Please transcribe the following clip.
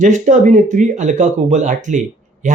ज्येष्ठ अभिनेत्री अलका कुबल आठल्ये. ह्या.